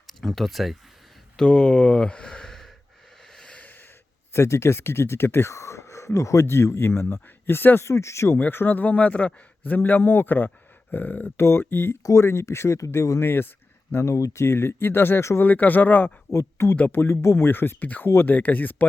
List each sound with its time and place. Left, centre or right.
0.1 s speech: centre
1.4 s speech: centre
3.3 s snort: centre
4.4 s speech: left
7.9 s speech: left
8.4 s a man's voice: left
11.3 s speech: left
12.0 s speech: left
15.4 s a man's voice: left
16.3 s speech: left
16.7 s a man's voice: left